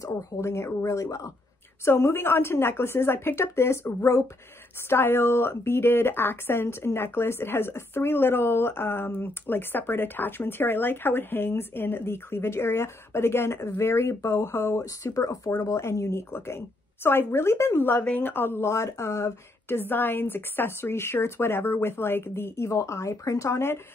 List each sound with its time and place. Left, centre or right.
0.0 s speech: left
1.9 s a woman's voice: left
15.0 s a woman's voice: left